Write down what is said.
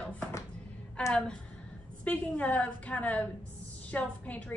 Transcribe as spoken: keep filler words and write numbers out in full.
Um, speaking of kind of shelf pantry.